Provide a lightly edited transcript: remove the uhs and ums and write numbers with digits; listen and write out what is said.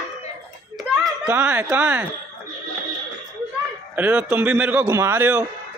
कहाँ है, कहाँ है? अरे तो तुम भी मेरे को घुमा रहे हो।